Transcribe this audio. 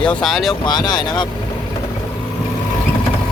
ลี้ยวซ้ายเลี้ยวขวาได้นะครับ